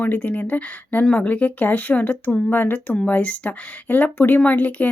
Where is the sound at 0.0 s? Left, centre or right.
Left.